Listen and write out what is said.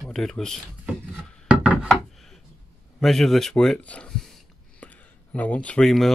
What I did was measure this width, and I want 3 mil.